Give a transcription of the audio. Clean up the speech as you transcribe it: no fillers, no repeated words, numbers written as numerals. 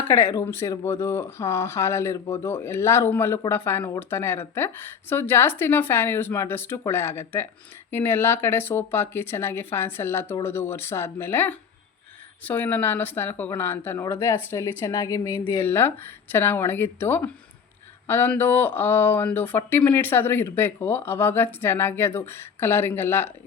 ಕಡೆ ರೂಮ್ಸ್ ಇರ್ಬೋದು, ಹಾಲಲ್ಲಿರ್ಬೋದು, ಎಲ್ಲ ರೂಮಲ್ಲೂ ಕೂಡ ಫ್ಯಾನ್ ಓಡ್ತಾನೆ ಇರುತ್ತೆ. ಸೊ ಜಾಸ್ತಿ ನಾವು ಫ್ಯಾನ್ ಯೂಸ್ ಮಾಡಿದಷ್ಟು ಕೊಳೆ ಆಗುತ್ತೆ. ಇನ್ನು ಎಲ್ಲ ಕಡೆ ಸೋಪ್ ಹಾಕಿ ಚೆನ್ನಾಗಿ ಫ್ಯಾನ್ಸ್ ಎಲ್ಲ ತೊಳೆದು ಒರೆಸಾದ್ಮೇಲೆ, ಸೊ ಇನ್ನು ನಾನು ಸ್ನಾನಕ್ಕೆ ಹೋಗೋಣ ಅಂತ ನೋಡಿದೆ. ಅಷ್ಟರಲ್ಲಿ ಚೆನ್ನಾಗಿ ಮೆಹಂದಿ ಎಲ್ಲ ಚೆನ್ನಾಗಿ ಒಣಗಿತ್ತು. ಅದೊಂದು ಒಂದು 40 ಮಿನಿಟ್ಸ್ ಆದರೂ ಇರಬೇಕು, ಆವಾಗ ಚೆನ್ನಾಗಿ ಅದು ಕಲರಿಂಗೆಲ್ಲ.